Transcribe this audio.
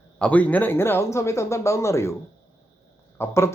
അപ്പോൾ ഇങ്ങനെ ആവുന്ന സമയത്ത് എന്താ ഉണ്ടാവുന്ന അറിയോ? അപ്പുറത്ത്.